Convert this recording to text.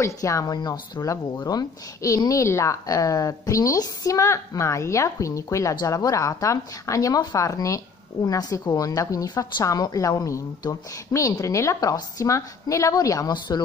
Voltiamo il nostro lavoro e nella primissima maglia, quindi quella già lavorata, andiamo a farne una seconda, quindi facciamo l'aumento, mentre nella prossima ne lavoriamo solo.